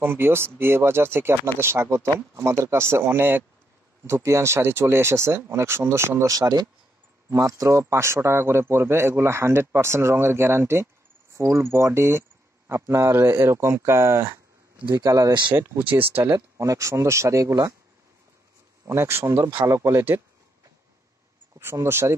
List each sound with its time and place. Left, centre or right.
0.0 s a man's voice: right
4.1 s a man's voice: right
6.3 s speech: right
7.2 s a man's voice: right
13.1 s a man's voice: right
15.0 s speech: right
16.0 s speech: right
16.5 s speech: right
18.9 s a man's voice: right
21.5 s a man's voice: right